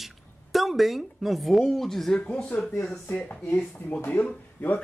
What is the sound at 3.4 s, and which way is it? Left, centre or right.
Speech, left.